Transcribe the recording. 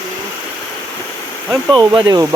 Ayun pa, uba, di uba.